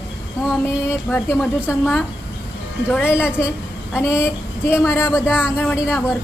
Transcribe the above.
અમે ભારતીય મજૂર સંઘમાં જોડાયેલા છે અને જે મારા બધા આંગણવાડીના વર્ક.